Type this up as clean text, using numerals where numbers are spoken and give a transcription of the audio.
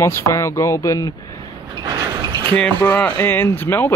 Moss Vale, Goulburn, Canberra and Melbourne.